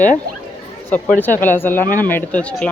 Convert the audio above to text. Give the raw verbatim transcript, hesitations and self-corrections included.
So பிடிச்ச colours எல்லாமே நம்ம எடுத்து வச்சுக்கலாம்.